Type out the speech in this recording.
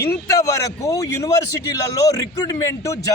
ఇంతవరకు యూనివర్సిటీలలో రిక్రూట్మెంట్.